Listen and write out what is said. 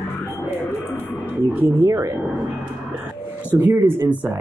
You can hear it. So here it is inside.